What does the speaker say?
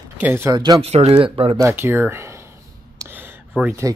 Okay, so I jump started it, brought it back here. I've already taken